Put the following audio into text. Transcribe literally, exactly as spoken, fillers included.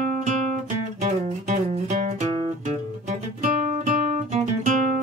(no speech)